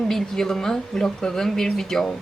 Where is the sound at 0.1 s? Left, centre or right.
Centre.